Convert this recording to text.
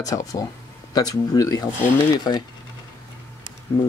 That's helpful. That's really helpful. Maybe if I move.